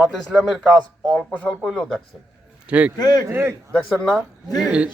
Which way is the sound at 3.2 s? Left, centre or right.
Right.